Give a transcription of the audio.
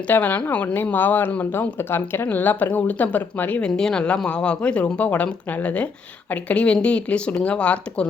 தேவைன்னா நான் உடனே மாவாகணும் தான் உங்களுக்கு காமிக்கிறேன். நல்லா பாருங்கள், உளுத்தம்பருப்பு மாதிரி வெந்தயம் நல்லா மாவாகும். இது ரொம்ப உடம்புக்கு நல்லது. அடிக்கடி வெந்தய இட்லி சுடுங்க, வாரத்துக்கு ஒரு.